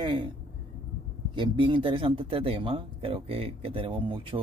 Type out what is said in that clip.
Que es bien interesante este tema. Creo que tenemos mucho.